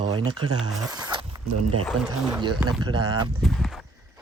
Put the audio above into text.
อยนะครับโดนแดดค่อนข้างเยอะนะครับ